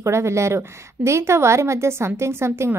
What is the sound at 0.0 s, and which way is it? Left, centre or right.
A woman's voice, right.